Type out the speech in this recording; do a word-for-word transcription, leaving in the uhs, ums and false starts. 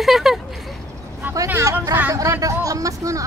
Kowe iki rada-rada lemes ngono.